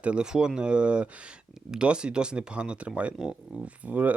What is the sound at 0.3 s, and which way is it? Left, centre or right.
Speech, centre.